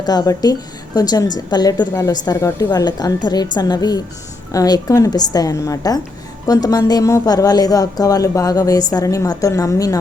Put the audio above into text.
కాబట్టి కొంచెం పల్లెటూరు వాళ్ళు వస్తారు కాబట్టి వాళ్ళకి అంత రేట్స్ అన్నవి ఎక్కువ అనిపిస్తాయి అన్నమాట. కొంతమంది ఏమో పర్వాలేదు అక్క వాళ్ళు బాగా వేస్తారని మాతో నమ్మి.